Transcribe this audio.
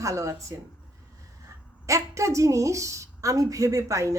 ভালো আছেন। একটা জিনিস আমি ভেবে পাই না।